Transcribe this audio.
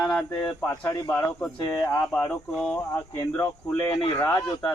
તે પાછળ બાળકો છે. આ બાળકો આ કેન્દ્ર ખુલે એની રાહ જોતા.